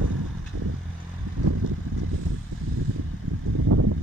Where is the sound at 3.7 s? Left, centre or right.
Right.